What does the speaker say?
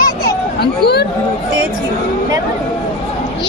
अंकुर।